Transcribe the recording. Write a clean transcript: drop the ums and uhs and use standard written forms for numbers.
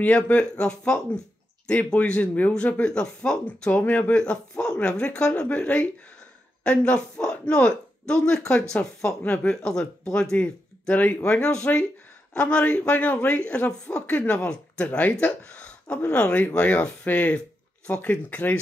Me about, they're fucking the boys in Wales about, they're fucking Tommy about, they're fucking every cunt about, right? And they're fucking, no, the only cunts are fucking about are the bloody, the right wingers, right? I'm a right winger, right? And I've fucking never denied it. I've been a right winger for fucking Christ.